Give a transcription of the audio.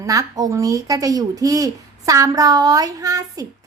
นักองค์นี้ก็จะอยู่ที่ 350